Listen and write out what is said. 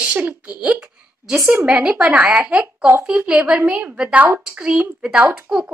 Cake, जिसे मैंने बनाया है कॉफी फ्लेवर में, without cream, without cocoa.